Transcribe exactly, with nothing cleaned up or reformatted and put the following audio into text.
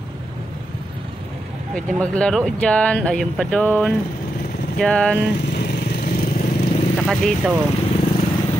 Pwede maglaro dyan. Ayun pa doon. Dyan. Saka dito.